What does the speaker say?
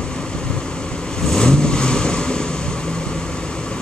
(no speech)